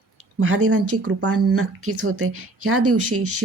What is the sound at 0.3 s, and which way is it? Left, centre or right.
A woman's voice, right.